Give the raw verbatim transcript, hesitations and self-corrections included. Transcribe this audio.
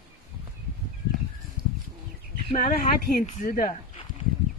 买的还挺值的。